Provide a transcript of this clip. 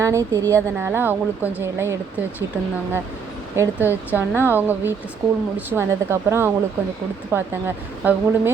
என்னான்னே தெரியாதனால அவங்களுக்கு கொஞ்சம் எல்லாம் எடுத்து வச்சிட்டு இருந்தோங்க. எடுத்து வச்சோன்னா அவங்க வீட்டு ஸ்கூல் முடித்து வந்ததுக்கப்புறம் அவங்களுக்கு கொஞ்சம் கொடுத்து பார்த்தேங்க. அவங்களுமே.